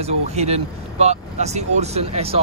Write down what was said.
All hidden, but that's the Audison SR.